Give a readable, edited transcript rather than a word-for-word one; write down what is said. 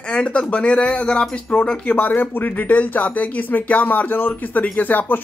And तक बने रहे अगर आप इस प्रोडक्ट के बारे में पूरी डिटेल चाहते हैं कि इसमें क्या मार्जिन और किस तरीके से आपको।